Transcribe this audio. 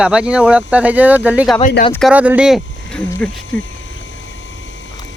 ગાભાજીને ઓળખતા થઈ જતો. જલ્દી ગાભાજી, ડાન્સ કરો જલ્દી.